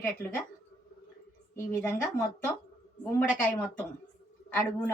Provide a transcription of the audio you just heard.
ఈ విధంగా మొత్తం గుమ్మడికాయ మొత్తం అడుగున.